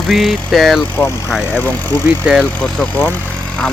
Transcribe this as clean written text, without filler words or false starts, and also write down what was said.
খুবই তেল কম খায় এবং খুবই তেল খরচ কম।